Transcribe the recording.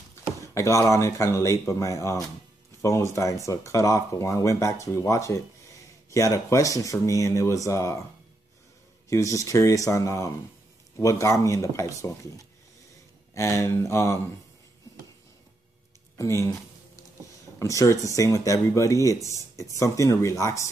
I got on it kind of late, but my phone was dying, so it cut off. But when I went back to rewatch it, he had a question for me, and it was he was just curious on what got me into pipe smoking. And I mean, I'm sure it's the same with everybody. It's something to relax.